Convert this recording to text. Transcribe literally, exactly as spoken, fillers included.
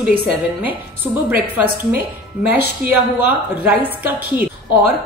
Day seven में सुबह breakfast में मैश किया हुआ राइस का खीर और।